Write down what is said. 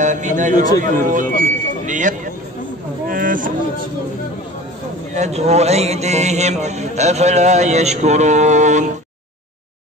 من العيون ليأتوا أيديهم أفلا يشكرون.